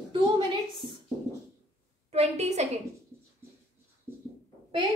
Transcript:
2 minutes 20 second पे।